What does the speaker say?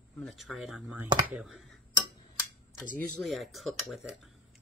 I'm going to try it on mine too, because usually I cook with it.